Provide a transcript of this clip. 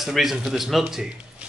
The reason for this milk tea.